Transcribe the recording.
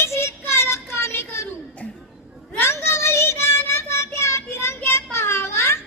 हितकारक कामे करू. रंग बलिदानाचा त्या तिरंग्यात पहावा.